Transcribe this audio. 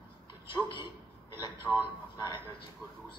तो चूंकि इलेक्ट्रॉन अपना एनर्जी को लूज।